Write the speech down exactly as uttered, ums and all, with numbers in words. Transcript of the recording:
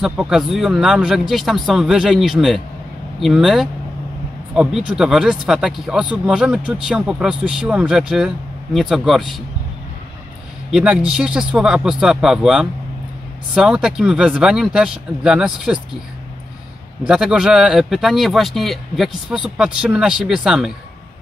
Pokazują nam, że gdzieś tam są wyżej niż my. I my w obliczu towarzystwa takich osób możemy czuć się po prostu siłą rzeczy nieco gorsi. Jednak dzisiejsze słowa apostoła Pawła są takim wezwaniem też dla nas wszystkich. Dlatego, że pytanie właśnie, w jaki sposób patrzymy na siebie samych.